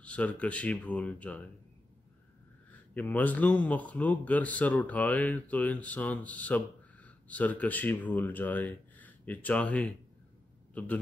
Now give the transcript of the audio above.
सरकशी भूल जाए। ये मज़लूम मखलूक गर सर उठाए तो इंसान सब सरकशी भूल जाए। ये चाहें तो।